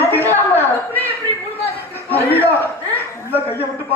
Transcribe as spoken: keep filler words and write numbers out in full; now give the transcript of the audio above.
அதுக்கலாமா? அதுக்குள்ளே எப்படி மூணு மாசம் திரும்ப? அமிதா, உள்ள கையை விட்டு.